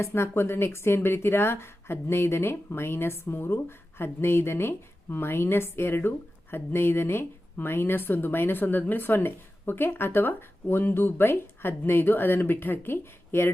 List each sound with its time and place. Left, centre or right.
0.0 s speech: left